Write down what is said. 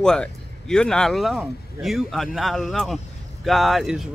What? You're not alone. You are not alone. God is.